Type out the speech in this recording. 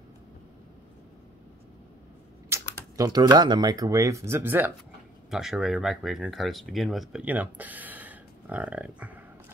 Don't throw that in the microwave. Zip, zip. Not sure where you're microwaving your cards to begin with, but you know. All right.